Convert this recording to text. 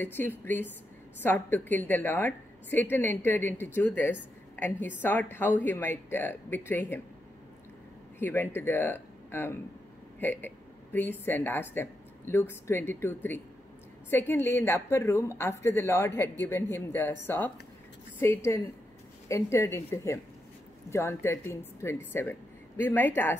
The chief priests sought to kill the Lord, Satan entered into Judas and he sought how he might betray him. He went to the priests and asked them. Luke 22:3. Secondly, in the upper room, after the Lord had given him the sop, Satan entered into him. John 13:27. We might ask,